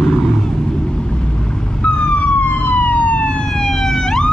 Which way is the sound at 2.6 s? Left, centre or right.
Left.